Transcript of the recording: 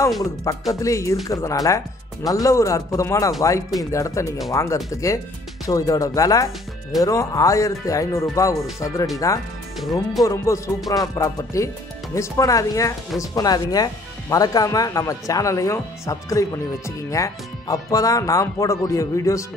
உங்களுக்கு பக்கத்துலேயே இருக்கிறதுனால நல்ல ஒரு அற்புதமான வாய்ப்பு இந்த இடத்த நீங்கள் வாங்கிறதுக்கு. ஸோ இதோட விலை வெறும் 1500 ரூபாய் ஒரு சதுரடி தான். ரொம்ப ரொம்ப சூப்பரான ப்ராப்பர்ட்டி. மிஸ் பண்ணாதீங்க, மிஸ் பண்ணாதீங்க. மறக்காமல் நம்ம சேனலையும் சப்ஸ்கிரைப் பண்ணி வச்சுக்கிங்க. அப்போ தான் நான் போடக்கூடிய வீடியோஸ்.